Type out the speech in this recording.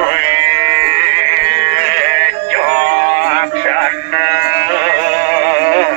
Wicaksana.